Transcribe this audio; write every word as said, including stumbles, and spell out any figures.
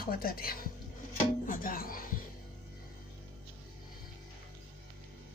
خواتاتي. هذا هو.